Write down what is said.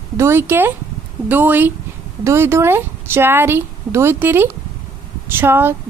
2 କେ 2, 2 ଦୁଣେ 4, 2 ତିରି 6।